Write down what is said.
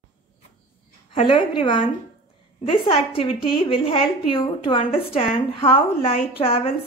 Hello everyone. This activity will help you to understand how light travels